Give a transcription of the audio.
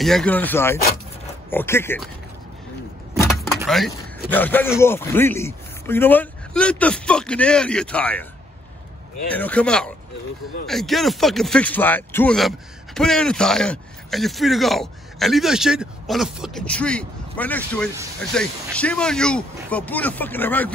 Yank it on the side, or kick it. Right? Now, it's not gonna go off completely, but you know what? Let the fucking air out of your tire. Yeah. And it'll come out. It'll come out. And get a fucking fixed flat, two of them, put air in the tire, and you're free to go. And leave that shit on a fucking tree right next to it and say, shame on you for putting a fucking Iraq.